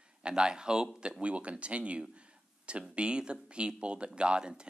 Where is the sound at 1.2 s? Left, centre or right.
Right.